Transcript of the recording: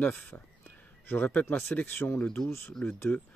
9. Je répète ma sélection, le 12, le 2,